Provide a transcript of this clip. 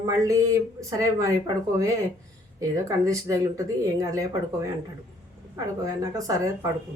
మళ్ళీ సరే మరి పడుకోవే, ఏదో కన్నుదిష్టి తగిలి ఉంటుంది, ఏం కాదులే పడుకోవే అంటాడు. పడుకోవే అన్నాక సరే పడుకుంటుంది.